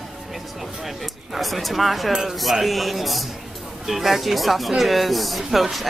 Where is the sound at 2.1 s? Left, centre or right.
Centre.